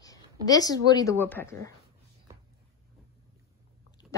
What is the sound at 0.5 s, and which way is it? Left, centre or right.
Speech, centre.